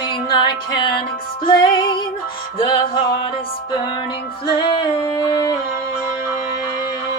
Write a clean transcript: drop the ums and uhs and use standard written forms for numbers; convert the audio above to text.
I can't explain, the hottest burning flame.